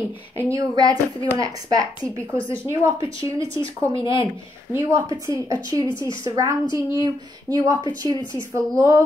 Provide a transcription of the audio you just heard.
And you're ready for the unexpected, because there's new opportunities coming in, new opportunities surrounding you, new opportunities for love.